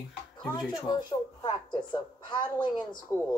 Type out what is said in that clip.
WJ12. Controversial practice of paddling in school.